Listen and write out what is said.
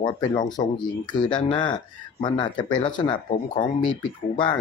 ว่าเป็นรองทรงหญิงคือด้านหน้า มันอาจจะเป็นลักษณะผมของมีปิดหูบ้าง